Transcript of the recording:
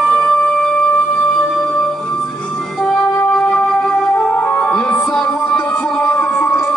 Yes, I wonderful, wonderful.